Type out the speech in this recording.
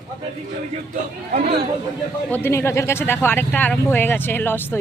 পদ্মিনী লজের কাছে দেখো আরেকটা আরম্ভ হয়ে গেছে লজ।